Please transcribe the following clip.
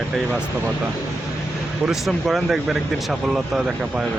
এটাই বাস্তবতা। পরিশ্রম করেন, দেখবেন একদিন সাফল্যতা দেখা পাবেন।